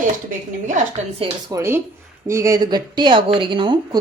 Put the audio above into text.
ಎಷ್ಟು ಬೇಕು ನಿಮಗೆ ಅಷ್ಟನ್ನು ಸೇರಿಸ್ಕೊಳ್ಳಿ. ಈಗ ಇದು ಗಟ್ಟಿ ಆಗೋವರೆಗೆ ನಾವು.